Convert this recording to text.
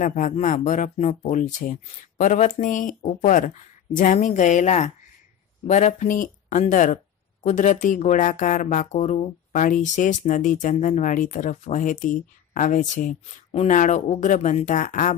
ભાગમાં બરફનો પુલ છે. પર્વતની ઉપર જામી ગયેલા બરફની અંદર કુદરતી ગોળાકાર બાકોરું પાડી શેષ નદી ચંદનવાડી તરફ વહેતી આવે છે. ઉનાળો ઉગ્ર બનતા આ.